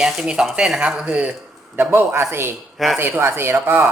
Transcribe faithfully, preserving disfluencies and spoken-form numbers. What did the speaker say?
จะมี สอง เส้นนะครับ ก็คือ Double R C A ฮะ R C A to R C A แล้วก็